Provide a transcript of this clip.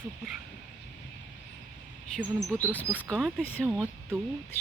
Супер. Що вони будуть розпускатися от тут.